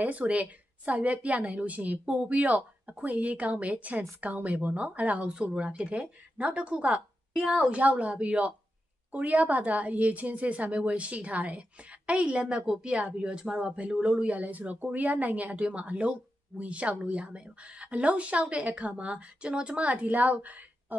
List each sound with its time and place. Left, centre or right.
0.0 s speech: right